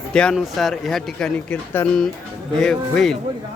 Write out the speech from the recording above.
त्यानुसार ह्या ठिकाणी कीर्तन हे होईल.